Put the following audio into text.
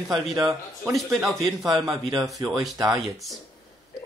Fall wieder und ich bin auf jeden Fall mal wieder für euch da jetzt.